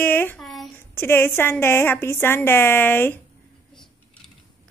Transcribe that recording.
Hi. Today is Sunday. Happy Sunday.